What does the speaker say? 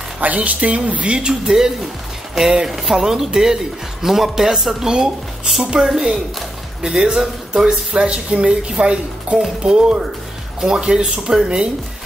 A gente tem um vídeo dele, falando dele, numa peça do Superman, beleza? Então esse Flash aqui meio que vai compor com aquele Superman.